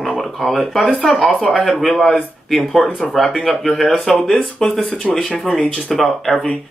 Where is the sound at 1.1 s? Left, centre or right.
Left.